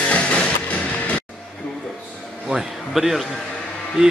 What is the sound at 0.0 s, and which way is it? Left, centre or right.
Music, left.